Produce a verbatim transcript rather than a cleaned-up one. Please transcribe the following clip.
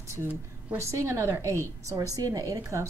Two. We're seeing another eight. So we're seeing the Eight of Cups.